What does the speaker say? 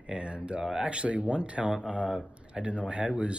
And actually, one talent I didn't know I had was